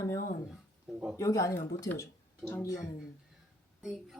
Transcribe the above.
하면 뭔가 여기 아니면 못 헤어져. 장기 연애는.